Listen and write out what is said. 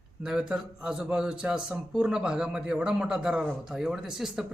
नव्हे तर आजूबाजूच्या संपूर्ण भागामध्ये एवढा मोठा दरारा होता, एवढं ते शिस्त.